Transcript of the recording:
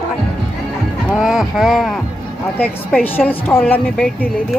हा, आता एक स्पेशल स्टॉलला मी भेट दिलेली.